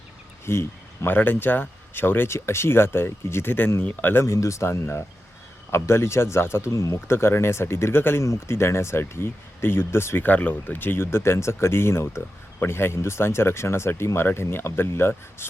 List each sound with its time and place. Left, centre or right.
0.4 s speech: left
1.1 s speech: left
4.2 s speech: left
7.1 s speech: left
10.2 s speech: left